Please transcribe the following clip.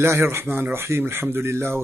الله الرحمن الرحيم، الحمد لله.